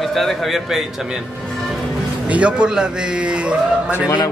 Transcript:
Amistad de Javier Page también. Y yo por la de Manelín.